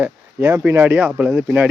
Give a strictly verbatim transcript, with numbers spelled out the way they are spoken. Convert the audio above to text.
என் பின்னாடியே அப்போலேருந்து பின்னாடி.